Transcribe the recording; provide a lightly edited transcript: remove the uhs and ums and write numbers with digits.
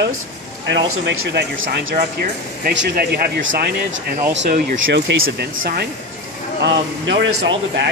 And also make sure that your signs are up here. Make sure that you have your signage and also your showcase event sign. Notice all the bags.